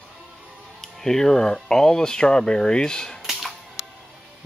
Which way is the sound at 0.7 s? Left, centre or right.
Centre.